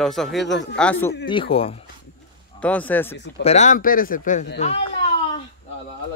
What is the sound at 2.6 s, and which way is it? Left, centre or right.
Speech, centre.